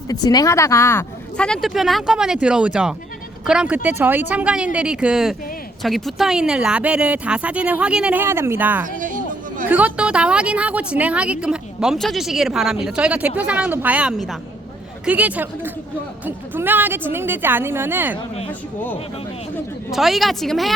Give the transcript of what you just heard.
진행하다가 사전투표는 한꺼번에 들어오죠. 그럼 그때 저희 참관인들이 그 저기 붙어있는 라벨을 다 사진을 확인을 해야 됩니다. 그것도 다 확인하고 진행하게끔 멈춰주시기를 바랍니다. 저희가 개표 상황도 봐야 합니다. 그게 분명하게 진행되지 않으면은 저희가 지금 해야